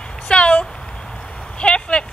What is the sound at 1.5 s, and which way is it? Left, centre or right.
Vehicle, left.